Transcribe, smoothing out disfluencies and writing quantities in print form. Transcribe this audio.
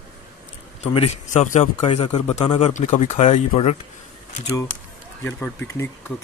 तो मेरे हिसाब से आप गाइस आकर बताना अगर आपने कभी खाया ये प्रोडक्ट, जो ये प्रोडक्ट पिकनिक।